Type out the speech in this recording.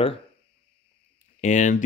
And